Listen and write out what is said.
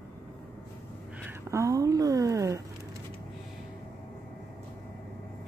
Oh, look.